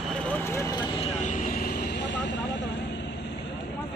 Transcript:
अरे बहुत देर से लगे यार। बात रहा तो।